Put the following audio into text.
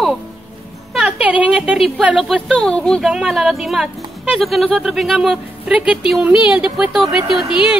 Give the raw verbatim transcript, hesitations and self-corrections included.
A ustedes en este pueblo, pues todos juzgan mal a los demás. Eso que nosotros vengamos requete humilde, pues todos vestidos de.